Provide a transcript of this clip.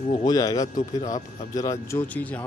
वो हो जाएगा तो फिर आप अब ज़रा जो चीज़ यहाँ।